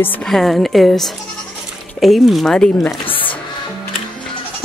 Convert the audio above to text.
This pen is a muddy mess.